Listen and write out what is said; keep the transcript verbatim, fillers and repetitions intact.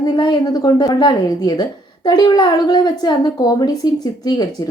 എന്നതുകൊണ്ടാണ് എഴുതിയത്. തടിയുള്ള ആളുകളെ വെച്ച് അന്ന് കോമഡി സീൻ ചിത്രീകരിച്ചിരുന്നു.